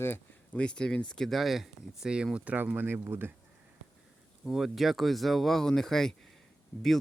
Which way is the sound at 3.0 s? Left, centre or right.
Right.